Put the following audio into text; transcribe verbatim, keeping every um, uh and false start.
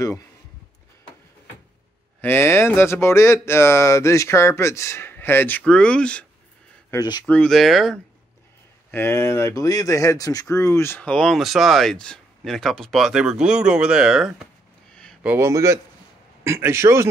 And that's about it. Uh, these carpets had screws. There's a screw there. And I believe they had some screws along the sides in a couple spots. They were glued over there. But when we got, it shows